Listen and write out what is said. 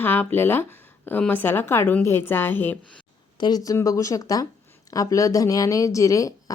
हा आपल्याला मसाला काढून घ्यायचा आहे. तर इथून बघू शकता आपलं धने आणि जिरे.